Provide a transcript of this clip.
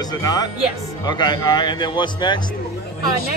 Is it not? Yes. Okay, all right, and then what's next? Next.